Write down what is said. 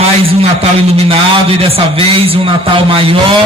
Mais um Natal iluminado e dessa vez um Natal maior.